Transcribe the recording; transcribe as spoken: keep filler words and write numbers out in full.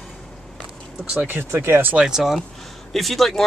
Looks like the gas light's on. If you'd like more